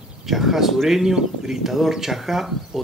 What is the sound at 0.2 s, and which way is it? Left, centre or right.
Speech, centre.